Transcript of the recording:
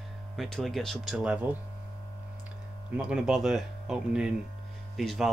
Wait till it gets up to level. I'm not going to bother opening these valves.